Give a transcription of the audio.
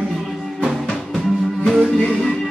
You and me.